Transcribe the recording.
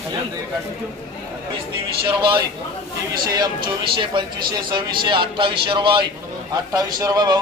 2300 रुपये, 2300 एम, 2400, 2500, 2600, 2800 रुपये, 2800 रुपये भाऊ.